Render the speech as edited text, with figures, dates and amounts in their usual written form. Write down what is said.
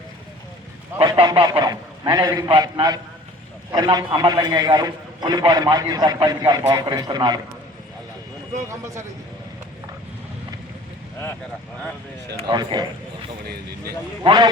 కొత్త Ambapuram managing partner చిన్నం అమర్లింగయ్య గారు, పులిపాడు మాజీ సర్పంచ్ గారు బహుకరిస్తున్నారు. ఓకే. మూడవ.